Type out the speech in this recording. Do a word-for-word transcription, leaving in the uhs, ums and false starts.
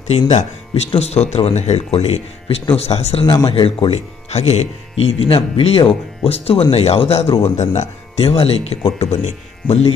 ಭಕ್ತಿಯಿಂದ ವಿಷ್ಣು ಸ್ತೋತ್ರವನ್ನು ಹೇಳ್ಕೊಳ್ಳಿ, ವಿಷ್ಣು ಸಹಸ್ರನಾಮ ಹೇಳ್ಕೊಳ್ಳಿ. ಹಾಗೆ ಈ ದಿನ ಬಿಳಿಯ ವಸ್ತುವನ್ನು ಯಾವುದಾದ್ರೂ ಒಂದನ್ನು ದೇವಾಲಯಕ್ಕೆ ಕೊಟ್ಟು ಬನ್ನಿ. ಮಲ್ಲಿಗೆ.